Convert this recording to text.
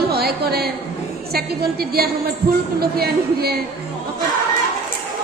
সহায় কৰে, চাকি বন্তি দিয়াৰ সময়ত ফুল তুলসী আনি দিয়ে।